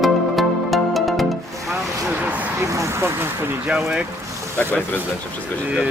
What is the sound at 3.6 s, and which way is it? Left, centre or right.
Speech, centre.